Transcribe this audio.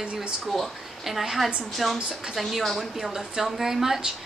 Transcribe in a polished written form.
Busy with school, and I had some films because I knew I wouldn't be able to film very much.